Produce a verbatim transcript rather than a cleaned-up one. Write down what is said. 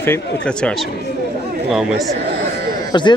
ألفين وثلاثة وعشرين. اللهم يسر. اش داير؟